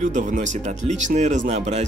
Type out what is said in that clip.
Блюдо вносит отличное разнообразие.